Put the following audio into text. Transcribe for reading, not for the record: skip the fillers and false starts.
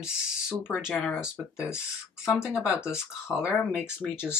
Super generous with this. Something about this color makes me just